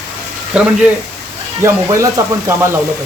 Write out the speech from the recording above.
खरं म्हणजे या मोबाईललाच आपण कामाला लावलं पाहिजे.